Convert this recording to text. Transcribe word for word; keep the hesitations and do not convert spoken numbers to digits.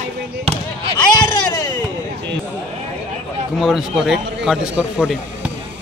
Gummavaram score eight, Karthik score fourteen.